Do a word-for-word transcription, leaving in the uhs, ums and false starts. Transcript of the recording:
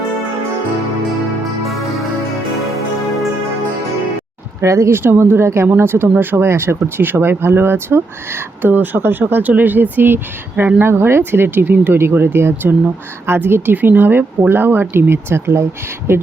রাধাকৃষ্ণ বন্ধুরা, কেমন আছো তোমরা সবাই? আশা করছি সবাই ভালো আছো। তো সকাল সকাল চলে এসেছি রান্নাঘরে ছেলে টিফিন তৈরি করে দেওয়ার জন্য। আজকে টিফিন হবে পোলাও আর ডিমের চাকলাই। এর।